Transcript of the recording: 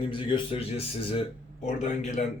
Göstereceğiz size. Oradan gelen.